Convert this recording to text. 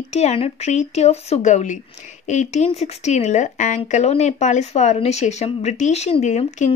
ആണ് treaty of സുഗൗലി. 1816 Anglo Nepalese വാറിനു ശേഷം British ഇന്ത്യയും കിങ്